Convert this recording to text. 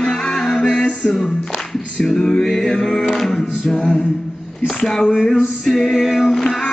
My vessel until the river runs dry. Yes, I will sail my.